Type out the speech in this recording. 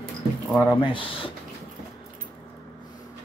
Warames.